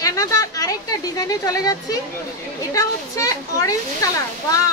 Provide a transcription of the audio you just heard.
Another আরেকটা ডিজাইনে চলে যাচ্ছি, এটা হচ্ছে অরেঞ্জ কালার।